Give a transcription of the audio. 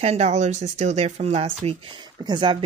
$10 is still there from last week because I've